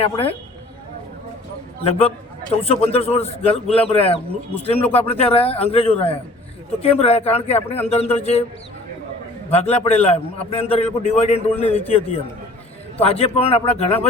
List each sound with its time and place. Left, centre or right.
0.0 s a man's voice: left
1.8 s a man's voice: left
9.5 s a man's voice: left